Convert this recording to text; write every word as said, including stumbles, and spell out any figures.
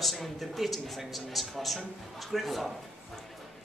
And debating things in this classroom. It's great fun.